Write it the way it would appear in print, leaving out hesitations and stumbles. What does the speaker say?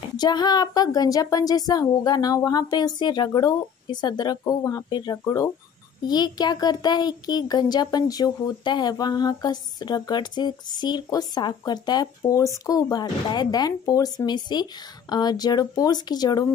जहाँ आपका गंजापन जैसा होगा ना, वहाँ पे उसे रगड़ो, इस अदरक को वहाँ पे रगड़ो। ये क्या करता है कि गंजापन जो होता है वहाँ का रगड़ से सिर को साफ करता है, पोर्स को उभारता है। Then pores में से पोर्स की जड़ों।